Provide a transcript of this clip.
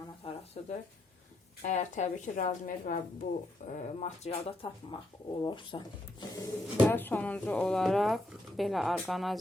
Manat arasıdır. Əgər təbii ki, razmer və bu materialda tapmaq olursa. Və sonuncu olaraq belə orqanayzer.